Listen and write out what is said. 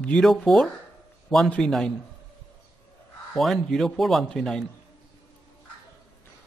04139, 0.04139।